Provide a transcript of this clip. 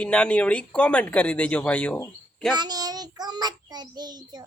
નાની એવડી કોમેન્ટ કરી દેજો ભાઈઓ. કે નાની એવી કોમેન્ટ કરી દેજો.